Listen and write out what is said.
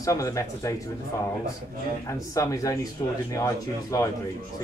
Some of the metadata in the files, and some is only stored in the iTunes library. So